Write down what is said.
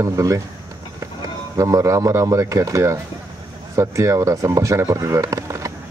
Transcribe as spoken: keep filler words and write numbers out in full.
ನಮ್ಮ ರಾಮರಾಮರ ಖ್ಯಾತಿಯ ಸತ್ಯ ಅವರ ಸಂಭಾಷಣೆ ಬರೆದಿದ್ದಾರೆ.